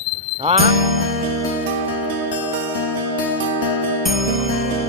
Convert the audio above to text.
हाँ।